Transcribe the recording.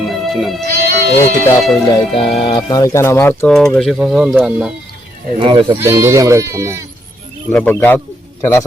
না, বুঝছো না? ও কিতা কইলা, ইটা আপনার ইখান আমার তো বেশি পছন্দ আর না। না ভাই সাব, বেঙ্গলি আমরা দিতাম না। আমরা গাঁওত ঠেলা।